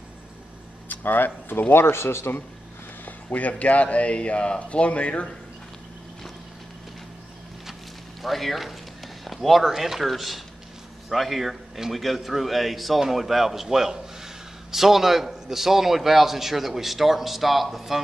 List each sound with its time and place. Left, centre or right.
0.8 s a sound: left
1.7 s speech: left
3.1 s speech: left
8.2 s a man's voice: centre